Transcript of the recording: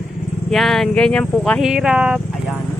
Yan, ganyan po kahirap. Ayan.